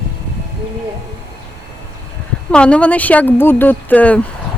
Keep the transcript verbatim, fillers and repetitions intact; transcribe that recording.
Ма, ну вони ж як будуть. е,